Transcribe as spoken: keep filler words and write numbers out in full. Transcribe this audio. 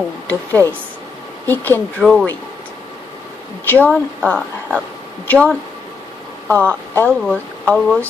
The face. He can draw it. John R. John R. Elwes.